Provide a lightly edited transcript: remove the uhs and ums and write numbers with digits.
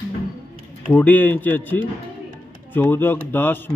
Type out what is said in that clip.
20 inch ଅଛି, 14 10।